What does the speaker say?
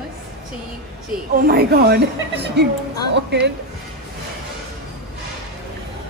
Cheek, cheek. Oh my God. Cheek, forehead.